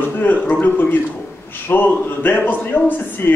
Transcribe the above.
Завжди роблю помітку, що де я познайомився з цією.